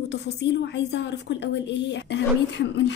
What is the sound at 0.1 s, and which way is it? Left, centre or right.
Speech, left.